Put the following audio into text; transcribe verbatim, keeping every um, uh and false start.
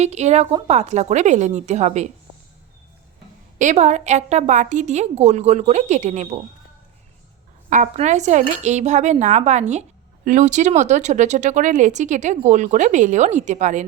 ঠিক এরকম পাতলা করে বেলে নিতে হবে। এবার একটা বাটি দিয়ে গোল গোল করে কেটে নেব। আপনারা চাইলে এইভাবে না বানিয়ে লুচির মতো ছোট ছোট করে লেচি কেটে গোল করে বেলেও নিতে পারেন।